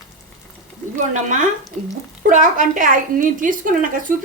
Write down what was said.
ఇదిగోండమ్మా, గుప్పుడు ఆకు అంటే నేను తీసుకున్న నాకు.